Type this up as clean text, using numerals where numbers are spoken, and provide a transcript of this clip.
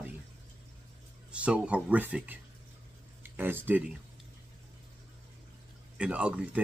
So horrific as Diddy. And the ugly thing.